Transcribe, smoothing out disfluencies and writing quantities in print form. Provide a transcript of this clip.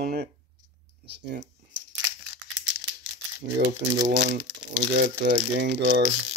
On it. See it. We opened the one. We got the Gengar.